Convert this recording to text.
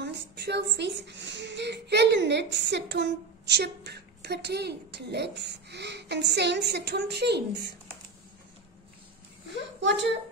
Trophies, Relanids sit on chip platelets, and saints sit on trains. What